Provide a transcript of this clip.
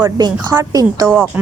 ดเบ่งคลอดปิ่นโตออก